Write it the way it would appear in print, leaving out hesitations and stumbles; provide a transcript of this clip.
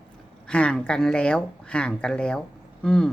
ห่างกันแล้ว ห่างกันแล้ว